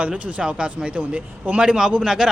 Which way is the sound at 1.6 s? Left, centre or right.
Centre.